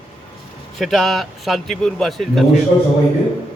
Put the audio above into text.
সেটা শান্তিপুরবাসীর কাছে। নমস্কার সবাইকে।